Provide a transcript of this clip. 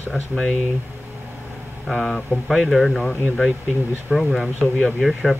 As my compiler, no, in writing this program. So we have your sharp.